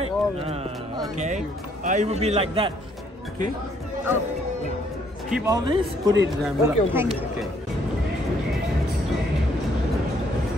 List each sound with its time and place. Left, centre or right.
0.0 s speech: centre
5.3 s a man's voice: centre